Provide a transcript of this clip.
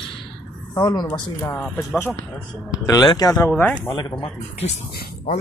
Θα βάλουμε τον Βασίλη να παίζει μπάσο Τρελέ. Και να τραγουδάει. Μαλάκα το μάτι μου. Κλείστο.